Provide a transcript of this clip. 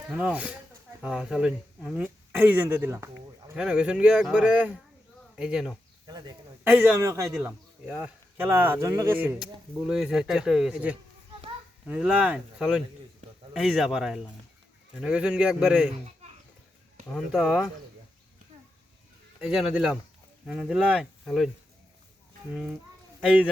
হ্যাঁ। হ্যাঁ, চালুন। আমি এই জেনতে দিলাম। হ্যাঁ, না গেছেন গিয়ে একবারে এই যে। এই যে আমিও খাই দিলাম। ইয়া। খেলা জমে গেছে। ভুল হয়েছে। একটা একটা হয়ে গেছে। এই যে। বুঝলেন? চালুন। এই যে আবার এলাম। হ্যাঁ, গেছেন গিয়ে একবারে। এখন তো এই যে না দিলাম। এনে দিলাই। চালুন। এই যে।